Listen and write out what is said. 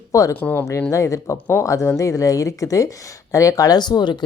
இருக்கணும் அப்படின்னு தான் எதிர்பார்ப்போம். அது வந்து இதில் இருக்குது. நிறைய கலர்ஸும் இருக்குது.